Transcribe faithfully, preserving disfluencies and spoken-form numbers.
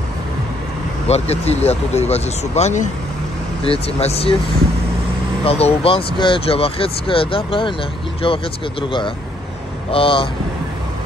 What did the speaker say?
Варкетили оттуда и Вазисубани. Третий массив. Калоубанская, Джавахетская, да, правильно? Или Джавахетская другая. А,